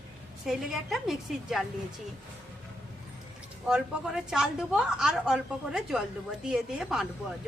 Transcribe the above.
সেই লেগে একটা মিক্সির জার নিয়েছি। অল্প করে চাল দেবো আর অল্প করে জল দেবো, দিয়ে দিয়ে বাটবো।